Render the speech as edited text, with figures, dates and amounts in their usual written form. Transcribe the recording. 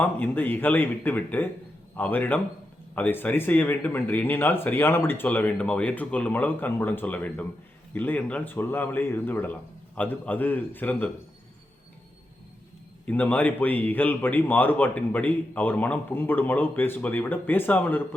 இந்த இகலை விட்டுவிட்டு அவரிடம் அதை சரி செய்ய வேண்டும் என்று எண்ணினால் சரியானபடி சொல்ல வேண்டும். அவர் ஏற்றுக்கொள்ளும் அளவுக்கு அன்புடன் சொல்ல வேண்டும். இல்லை என்றால் சொல்லாமலே இருந்து விடலாம். அது சிறந்தது. இந்த மாதிரி போய் இகல்படி மாறுபாட்டின்படி அவர் மனம் புண்படும் அளவு பேசுவதை விட பேசாமல் இருப்பது.